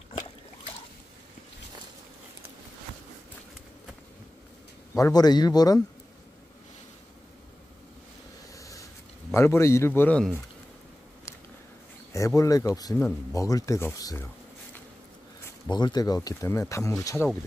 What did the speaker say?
말벌의 일벌은 애벌레가 없으면 먹을 데가 없어요. 먹을 데가 없기 때문에 단물을 찾아오게 돼요.